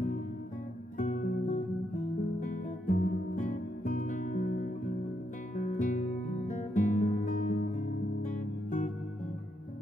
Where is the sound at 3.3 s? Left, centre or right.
Left.